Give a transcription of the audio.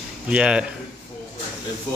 Yeah.